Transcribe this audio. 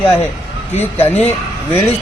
आहे की त्यांनी वेळीच.